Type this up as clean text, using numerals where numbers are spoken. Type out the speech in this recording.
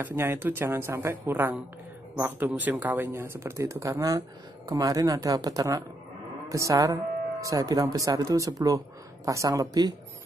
F-nya itu jangan sampai kurang waktu musim kawinnya seperti itu. Karena kemarin ada peternak besar, saya bilang besar itu 10 pasang lebih.